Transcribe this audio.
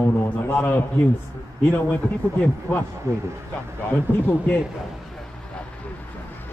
On, a lot of abuse. You know, when people get frustrated, when people get